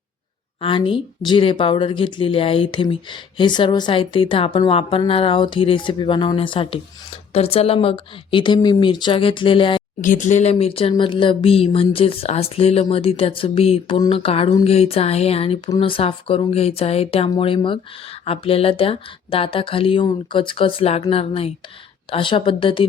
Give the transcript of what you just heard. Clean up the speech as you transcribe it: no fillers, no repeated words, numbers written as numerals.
आणि जिरे पावडर घेतलेली आहे इथे मी. हे सर्व साहित्य इथं आपण वापरणार आहोत ही रेसिपी बनवण्यासाठी. तर चला मग, इथे मी मिरच्या घेतलेल्या आहे. घेतलेल्या मिरच्यांमधलं बी म्हणजेच असलेलं मध्ये त्याचं बी पूर्ण काढून घ्यायचं आहे आणि पूर्ण साफ करून घ्यायचं आहे. त्यामुळे मग आपल्याला त्या दाताखाली येऊन कचकच लागणार नाही. अशा पद्धतीने.